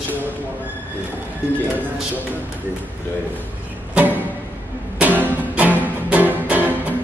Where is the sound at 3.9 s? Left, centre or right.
Right.